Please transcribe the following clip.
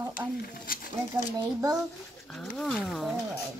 Like a label. Oh.